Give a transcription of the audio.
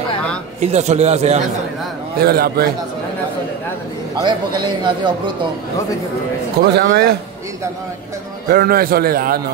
Hilda Soledad se llama. De verdad, pues. A ver, ¿por qué le dicen así, bruto? ¿Cómo se llama ella? Hilda, no. Pero no es Soledad, no.